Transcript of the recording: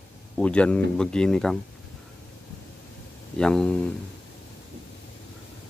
Hujan begini Kang, yang.